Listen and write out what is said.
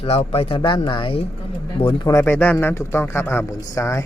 เราไปทางด้านไหน ก็หมุนด้าน หมุนพวงมาลัยไปด้านนั้นถูกต้องครับหมุนซ้าย